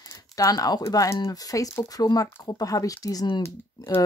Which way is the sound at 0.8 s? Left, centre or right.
Left.